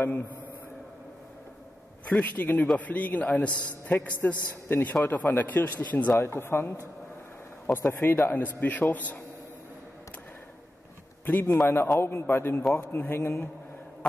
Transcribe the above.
Beim flüchtigen Überfliegen eines Textes, den ich heute auf einer kirchlichen Seite fand, aus der Feder eines Bischofs, blieben meine Augen bei den Worten hängen: